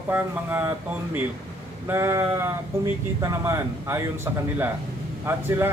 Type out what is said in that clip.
Pang mga tone milk na kumikita naman ayon sa kanila. At sila